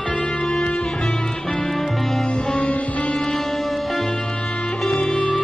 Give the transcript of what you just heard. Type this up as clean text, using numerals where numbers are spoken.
(no speech)